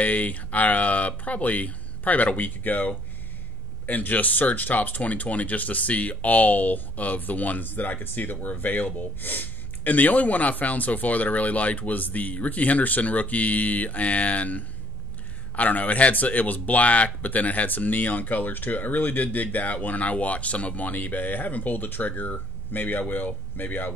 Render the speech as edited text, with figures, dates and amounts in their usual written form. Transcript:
Probably about a week ago, and just searched Topps 2020 just to see all of the ones that I could see that were available. And the only one I found so far that I really liked was the Rickey Henderson rookie, and I don't know, it was black, but then it had some neon colors to it. I really did dig that one, and I watched some of them on eBay. I haven't pulled the trigger. Maybe I will. Maybe I